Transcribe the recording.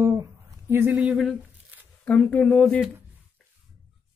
Easily you will come to know the.